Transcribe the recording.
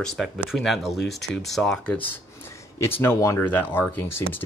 Respect between that and the loose tube sockets, it's no wonder that arcing seems to